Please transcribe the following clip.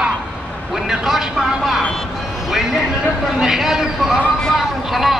والنقاش مع بعض، وان إحنا نفضل نخالف في آراء بعض وخلاص.